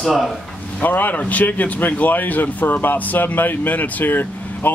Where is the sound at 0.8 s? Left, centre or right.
Left.